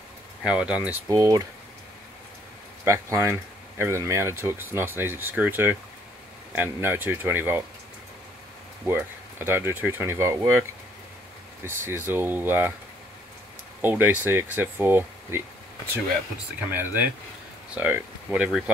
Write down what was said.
How I done this board, backplane, everything mounted to it, 'cause it's nice and easy to screw to, and no 220 volt work. I don't do 220 volt work. This is all DC except for the two outputs that come out of there. So whatever.